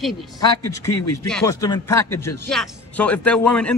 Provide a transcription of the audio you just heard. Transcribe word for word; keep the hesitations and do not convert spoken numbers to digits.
Kiwis. Packaged kiwis, because yes. They're in packages. Yes. So if they weren't in